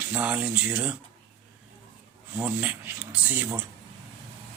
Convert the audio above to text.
401 C board.